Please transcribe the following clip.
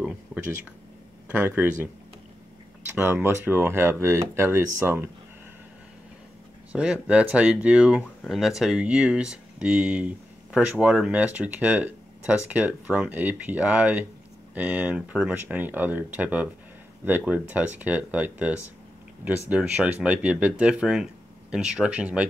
Which is kind of crazy. Most people have at least some. So yeah, that's how you do, and that's how you use the Freshwater Masterkit test kit from API, and pretty much any other type of liquid test kit like this. Just their instructions might be a bit different. Instructions might